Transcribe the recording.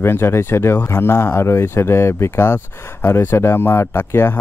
Adventure এই চাইডে Ghana আৰু এই চাইডে বিকাশ আৰু এই চাইডে আমাৰ টাকিয়া।